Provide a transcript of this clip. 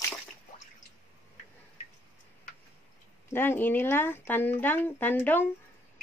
Dan inilah tandong.